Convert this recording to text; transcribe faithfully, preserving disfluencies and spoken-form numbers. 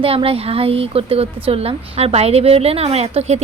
আমরা হাহাহি করতে করতে চললাম। আর বাইরে বেরোলে না আমার এত খেতে।